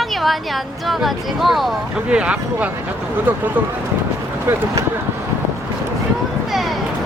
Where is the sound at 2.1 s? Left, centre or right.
Centre.